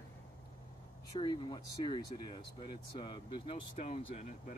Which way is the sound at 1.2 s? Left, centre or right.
Centre.